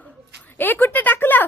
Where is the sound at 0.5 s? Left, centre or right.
Left.